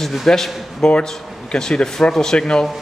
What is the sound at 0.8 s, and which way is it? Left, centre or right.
Speech, centre.